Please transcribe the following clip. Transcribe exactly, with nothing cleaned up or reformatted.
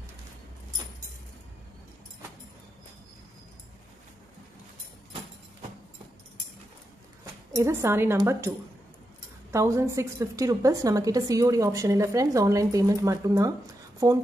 இது saree number two, thousand six fifty rupees. நம்மக்கிட்ட COD option இல்லை friends, online payment மட்டும்தான். Phone.